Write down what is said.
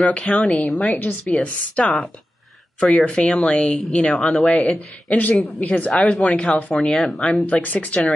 Monroe County might just be a stop for your family, you know, on the way. It's interesting because I was born in California. I'm like sixth generation.